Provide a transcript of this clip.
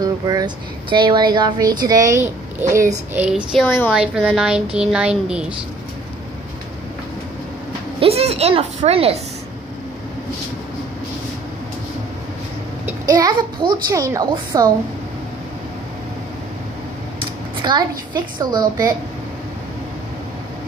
Tubers. Today what I got for you today is a ceiling light from the 1990s. This is in a furnace. It has a pull chain also. It's gotta be fixed a little bit.